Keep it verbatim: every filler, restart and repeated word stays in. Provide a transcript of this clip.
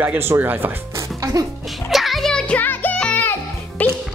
Dragon Sawyer high five. Dino Dragon!